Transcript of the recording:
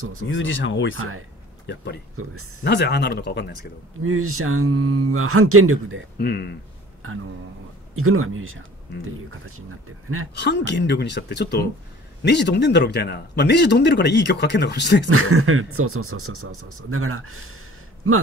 ミュージシャン多いっすよ、はい、やっぱり。そうです。なぜああなるのか分かんないですけど。ミュージシャンは反権力で、行くのがミュージシャンっていう形になってるんでね。反権力にしたってちょっとネジ飛んでんだろうみたいな、まあ、ネジ飛んでるからいい曲書けるのかもしれないですけど。そうそうそうそうそうそう。だからまあ。